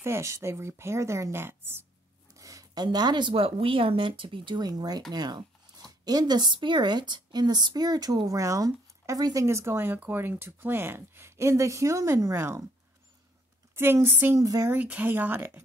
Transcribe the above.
Fish, they repair their nets. And that is what we are meant to be doing right now. In the spirit, in the spiritual realm, everything is going according to plan. In the human realm, things seem very chaotic.